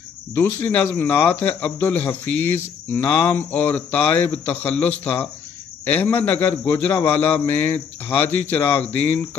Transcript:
दूसरी नज़्म नात है अब्दुल हफीज़, नाम और ताइब तखल्लुस था। अहमद नगर गुजरांवाला में हाजी चिराग दीन।